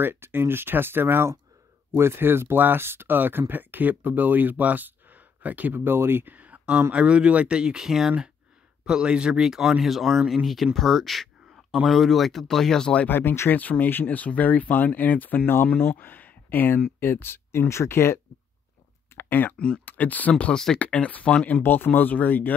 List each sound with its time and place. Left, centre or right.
0.0 s speech: right
5.9 s speech: right
6.3 s a sound: right
6.9 s a man's voice: right
9.5 s speech: centre
13.1 s speech: left
13.5 s speech: left
19.1 s a sound: left
19.8 s speech: left
20.5 s speech: centre
20.8 s speech: left
21.6 s speech: left